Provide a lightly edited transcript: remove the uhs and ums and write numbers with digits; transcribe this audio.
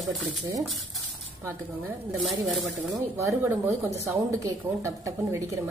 வறுபட்டுருச்சு, பார்த்துக்கோங்க. இந்த மாதிரி வறுபட்டுக்கணும். வறுபடும் போது கொஞ்சம் சவுண்டு கேட்கும், டப் டப்புன்னு வெடிக்கிற மாதிரி.